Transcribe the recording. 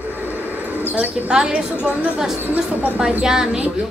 Αλλά και πάλι έστω μπορούμε να βασιστούμε στο Παπαγιάννη.